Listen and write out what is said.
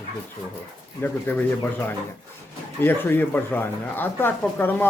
до цього, як у тебе є бажання. І якщо є бажання. А так по карману.